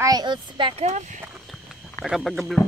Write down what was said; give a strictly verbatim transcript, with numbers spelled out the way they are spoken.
Alright, let's back up. Back up, back up.